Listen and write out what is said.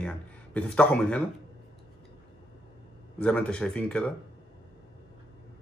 يعني بتفتحه من هنا زي ما انت شايفين كده.